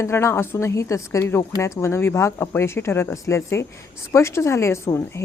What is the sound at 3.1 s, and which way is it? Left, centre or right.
A woman's voice, left.